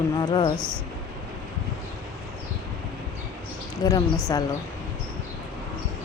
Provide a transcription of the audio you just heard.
રસ, ગરમ મસાલો.